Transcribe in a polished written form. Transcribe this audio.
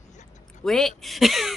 Wait.